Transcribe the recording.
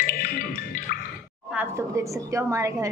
आप सब देख सकते हो हमारे घर।